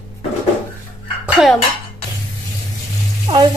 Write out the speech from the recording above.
Koyalım.